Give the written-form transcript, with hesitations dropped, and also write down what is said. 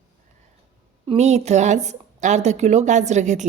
मी इथं आज अर्धा किलो गाजरं घेतले.